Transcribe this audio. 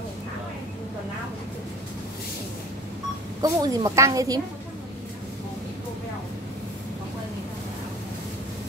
Có vụ gì mà căng thế thím?